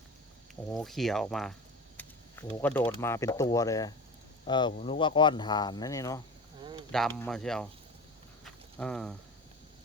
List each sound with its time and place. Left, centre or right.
0.7 s speech: centre
2.0 s a sound: centre
2.5 s speech: centre
6.9 s speech: centre
8.8 s speech: centre